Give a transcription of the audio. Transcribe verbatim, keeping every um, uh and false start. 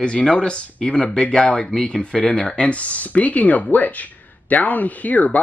As you notice, even a big guy like me can fit in there. And speaking of which, down here by